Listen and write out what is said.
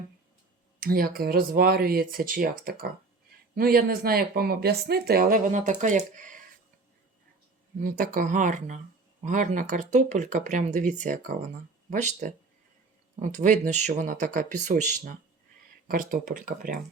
як розварюється, чи як така. Ну, я не знаю, як вам об'яснити, але вона така, як, ну, така гарна. Гарна картопелька, прям дивіться, яка вона. Бачите? От видно, що вона така пісочна картопелька прям.